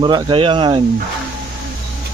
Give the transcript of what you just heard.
Merak Kayangan.